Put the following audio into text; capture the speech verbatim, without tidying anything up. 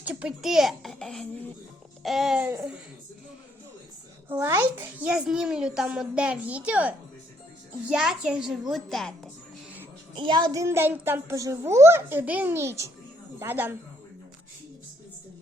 Хочу пойти е, е, лайк, я знімлю там одне відео, як я живу тете. Я один день там поживу і один ніч. Да-да.